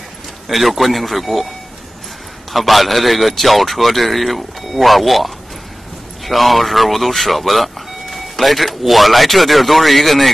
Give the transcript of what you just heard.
那就是官厅水库。他把他这个轿车，这是一沃尔沃，然后是我都舍不得来这，我来这地儿都是一个那。